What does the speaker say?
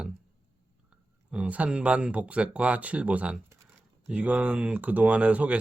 산반 복색화 칠보산. 이건 그동안에 소개.